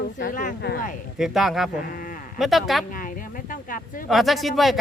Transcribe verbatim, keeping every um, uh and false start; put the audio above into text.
ซื้อล่างด้วย ถูกต้องครับผม ไม่ต้องกลับ ง่ายๆเด้อไม่ต้องกลับซื้อ อ๋อซักซิดไว้.